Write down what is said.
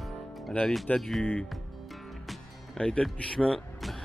Voilà l'état du chemin.